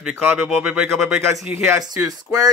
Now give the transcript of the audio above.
Because he has two squares.